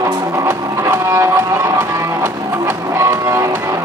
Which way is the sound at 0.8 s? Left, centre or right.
Right.